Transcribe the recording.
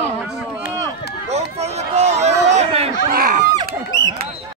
Go in front of the goal, Layla.